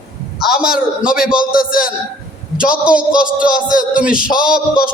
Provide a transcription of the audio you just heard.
আমার নবী বলতেছেন, যত কষ্ট আছে তুমি সব কষ্ট।